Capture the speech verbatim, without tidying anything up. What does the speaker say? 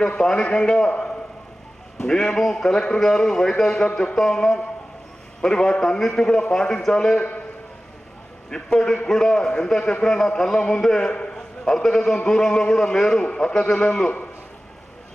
స్థానికంగా మేము కలెక్టర్ గారు, వైద్యాధికారులు చెప్తా ఉన్నాం, మరి వాటన్నిటిని కూడా పాటించాలి. ఇప్పటికి కూడా ఎంత చెప్పినా నా కళ్ళ ముందే అర్ధగజం దూరంలో కూడా లేరు అక్క చెల్లెళ్ళు.